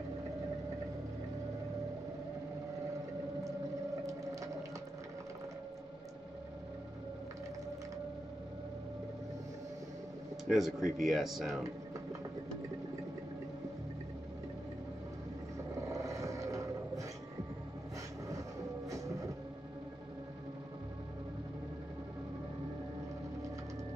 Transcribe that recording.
It is a creepy ass sound.